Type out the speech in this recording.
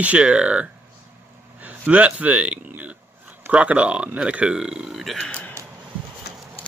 Share. That thing. Crocodon and a code.